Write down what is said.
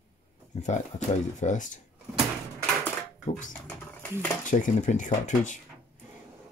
In fact, I'll close it first. Oops. Checking the printer cartridge.